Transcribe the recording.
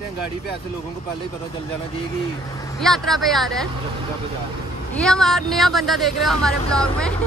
गाड़ी पे ऐसे लोगों को पहले ही पता चल जाना चाहिए कि यात्रा पे आ रहे हैं। यात्रा पे जा रहे हैं। ये हमारा नया बंदा देख रहे हो हमारे ब्लॉग में।